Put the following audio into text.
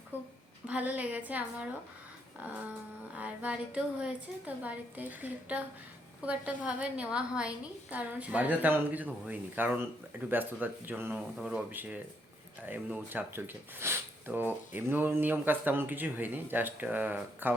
খুব ভালো লেগেছে আমারও। আর বাড়িতেও হয়েছে, তো বাড়িতে ক্লিপটা খুব একটা ভাবে নেওয়া হয়নি, কারণ বাড়িতে তেমন কিছু তো হয়নি, কারণ একটু ব্যস্ততার জন্য, তারপর অফিসে এমনিও চাপ চলছে, তো এমনিও নিয়ম কাজ তেমন কিছুই হয়নি, জাস্ট খাওয়া।